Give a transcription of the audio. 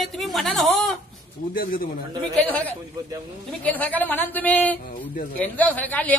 तुम्ही म्हणा ना हो. उद्याच घेतो म्हणा. तुम्ही केंद्र सरकारला म्हणा ना तुम्ही. हा, उद्याच. केंद्र सरकार.